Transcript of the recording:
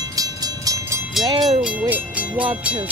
Rare water.